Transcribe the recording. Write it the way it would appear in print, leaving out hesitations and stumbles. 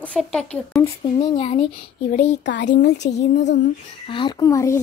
സെറ്റാക്കി വെക്കും. ഫ്രണ്ട്സ്, പിന്നെ ഞാൻ ഇവിടെ ഈ കാര്യങ്ങൾ ചെയ്യുന്നതൊന്നും ആർക്കും അറിയില്ല.